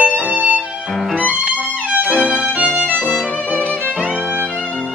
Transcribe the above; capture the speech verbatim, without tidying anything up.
(no speech)